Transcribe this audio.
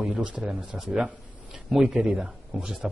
Ilustre de nuestra ciudad, muy querida, como se está.